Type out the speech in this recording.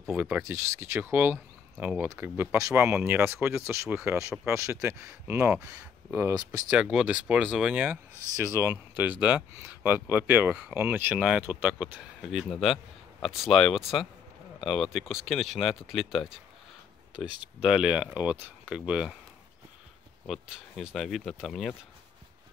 Топовый практически чехол. Вот, как бы по швам он не расходится, швы хорошо прошиты, но спустя год использования, сезон, то есть, да, во-первых, он начинает вот так вот, видно, да, отслаиваться, вот, и куски начинают отлетать. То есть далее, вот, как бы, вот, не знаю, видно там, нет.